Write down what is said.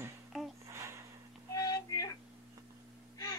I love you.